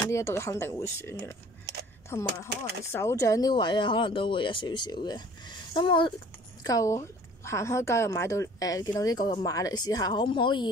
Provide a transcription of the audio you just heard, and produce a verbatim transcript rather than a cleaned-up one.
呢一度肯定會損嘅啦。同埋可能手掌啲位啊，可能都會有少少嘅。咁我夠行開街又買到誒，見到呢個就買嚟試下，可唔可以？